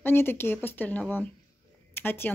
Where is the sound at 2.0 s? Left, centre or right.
Left.